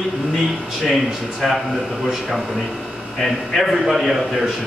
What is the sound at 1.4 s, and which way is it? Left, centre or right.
Speech, centre.